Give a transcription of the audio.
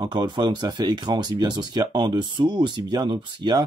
Encore une fois, donc ça fait écran aussi bien sur ce qu'il y a en dessous, aussi bien donc ce qu'il y a.